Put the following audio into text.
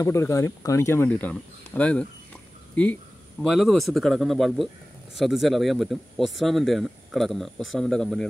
ഒരു കാര്യം കാണിക്കാൻ വേണ്ടിയിട്ടാണ്. അതായത് ഈ വലതുവശത്ത് കിടക്കുന്ന ബൾബ് ശ്രദ്ധിച്ചാൽ അറിയാൻ പറ്റും, ഒസ്രാമിന്റെയാണ് കിടക്കുന്നത്, ഒസ്രാമിന്റെ കമ്പനിയുടെ.